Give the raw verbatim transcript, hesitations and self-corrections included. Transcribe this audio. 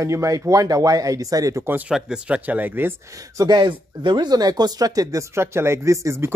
And you might wonder why I decided to construct the structure like this. So guys, the reason I constructed the structure like this is because